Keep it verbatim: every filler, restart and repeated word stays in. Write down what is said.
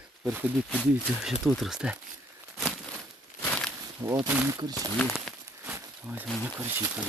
Тепер ходіть, подивіться, що тут росте. От вони корчі. Ось вони корчі.